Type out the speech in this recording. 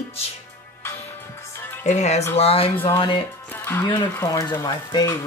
It has limes on it. Unicorns are my favorite.